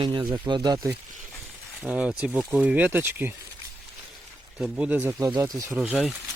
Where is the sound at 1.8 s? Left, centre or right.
Centre.